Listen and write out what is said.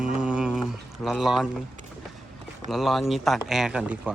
ร้อนร้อนร้อนร้อนๆงี้ตากแอร์ก่อนดีกว่า